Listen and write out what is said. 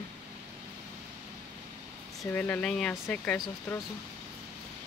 Se ve la leña seca, esos trozos.